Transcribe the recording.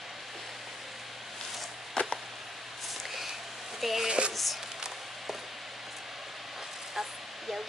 There's a Yogi.